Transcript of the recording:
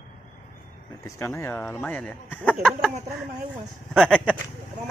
Diskonnya ya lumayan ya. Udah ben 2 meteran 5.000, Mas. 2.